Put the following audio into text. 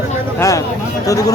হ্যাঁ, তো।